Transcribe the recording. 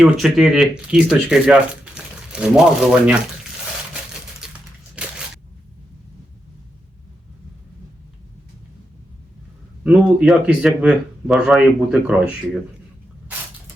І от 4 кісточки для вимазування. Ну, якість якби бажає бути кращою.